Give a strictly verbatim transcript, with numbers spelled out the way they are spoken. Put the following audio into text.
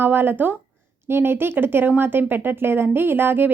ఆవాలతో. నేనైతే ఇక్కడ తిరగమాత ఏం పెట్టట్లేదండి, ఇలాగే.